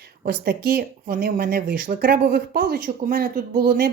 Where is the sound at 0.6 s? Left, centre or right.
Right.